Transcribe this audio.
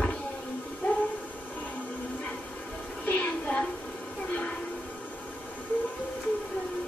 Ladybird, ladybird, stand up.